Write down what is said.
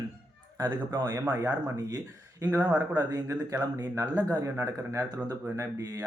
அதுக்கப்புறம் ஏம்மா யாரும்மா நீ? இங்கெல்லாம் வரக்கூடாது, இங்கேருந்து கிளம்பு, நீ நல்ல காரியம் நடக்கிற நேரத்தில் வந்து என்ன இப்படி.